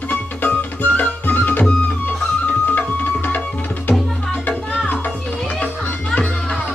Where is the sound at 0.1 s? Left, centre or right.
Left.